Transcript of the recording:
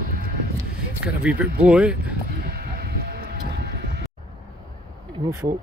It's getting a wee bit blowy. Well, folks.